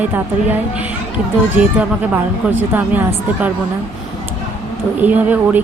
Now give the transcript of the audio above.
তাড়াতাড়ি আয়, কিন্তু যেহেতু আমাকে বারণ করছে তো আমি আসতে পারবো না। তো এইভাবে ওর।